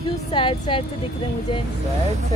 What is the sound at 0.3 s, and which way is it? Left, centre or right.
Speech, centre.